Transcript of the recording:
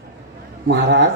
Maharaj.